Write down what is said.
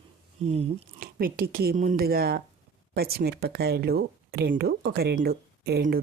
వీటికి ముందుగా పచ్చిమిరపకాయలు రెండు ఎండు.